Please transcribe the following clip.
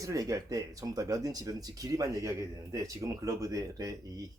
를 얘기할 때 전부 다 몇 인치 몇 인치 길이만 얘기하게 되는데, 지금은 글러브들의 이